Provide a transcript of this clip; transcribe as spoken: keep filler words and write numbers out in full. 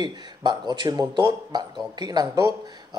Bạn có chuyên môn tốt, bạn có kỹ năng tốt.